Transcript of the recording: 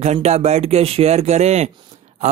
घंटा बैठ के शेयर करें।